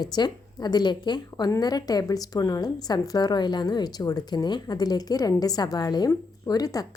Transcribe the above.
വെച്ച് അതിലേക്ക് 1.5 ടേബിൾ സ്പൂണോളം സൺഫ്ലവർ ഓയിലാണ് ഒഴിച്ച് കൊടുക്കുന്നത്. അതിലേക്ക് 2 സവാളയും ഒരു